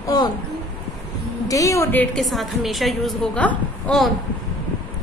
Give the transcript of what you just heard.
On. Day और date के साथ हमेशा यूज होगा ऑन।